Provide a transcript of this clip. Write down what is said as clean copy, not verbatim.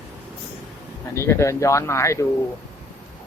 อันนี้ก็เดินย้อนมาให้ดู